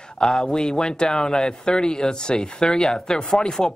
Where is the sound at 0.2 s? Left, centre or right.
Centre.